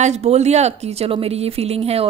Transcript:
आज बोल दिया कि चलो मेरी ये फीलिंग है।